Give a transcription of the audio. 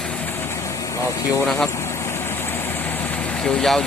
รอคิวนะครับ คิวยาว